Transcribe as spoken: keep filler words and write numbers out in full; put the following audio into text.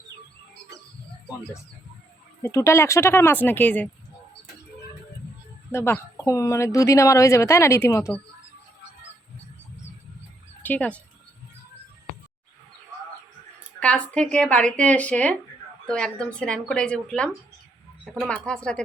পঞ্চাশ টাকা। টোটাল একশো টাকার মাছ নাকি এই যে? তো বাহ, খুব মানে দুদিন আমার হয়ে যাবে, তাই না, রীতিমতো? ঠিক আছে। কাজ থেকে বাড়িতে এসে তো একদম স্নান করে এই যে উঠলাম, এখনো মাথা আঁচড়াতে।